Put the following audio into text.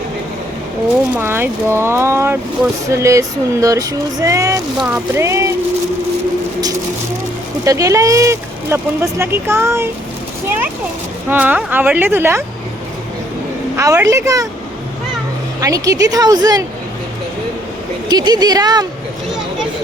Oh my God, कसले सुंदर shoes आहेत, बापरे. कुठं गेला एक? लपून बसला की काय? हा, आवडले तुला? आवडले का? आणि किती थाउजंड, किती दिराम?